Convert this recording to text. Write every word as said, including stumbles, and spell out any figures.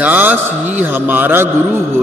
दास ही हमारा गुरु हो।